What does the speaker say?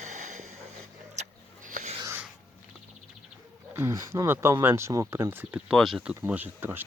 Ну, на тому меншому, в принципі, теж тут може трошки.